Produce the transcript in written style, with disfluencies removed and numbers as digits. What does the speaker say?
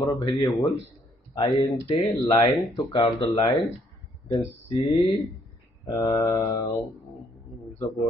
Of variables, int line to count the lines, then c suppose.